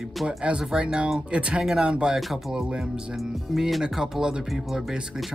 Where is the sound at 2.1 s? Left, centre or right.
Centre.